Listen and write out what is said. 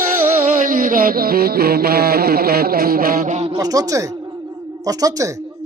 কষ্ট হচ্ছে? কষ্ট হচ্ছে?